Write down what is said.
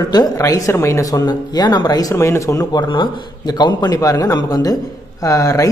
Riser -1. ஏன் நம்ம riser -1 போடுறோம்னா, இங்கே கவுண்ட் பண்ணி பாருங்கள், நமக்கு வந்து.